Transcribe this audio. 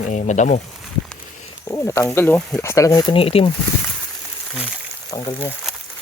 Eh, madamo. Oh, natanggal oh. Lakas talaga nito ni itim. Tanggal niya.